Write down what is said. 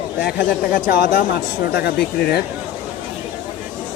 তো 1000 টাকা চাওয়া দাম, 800 টাকা বিক্রি রেট।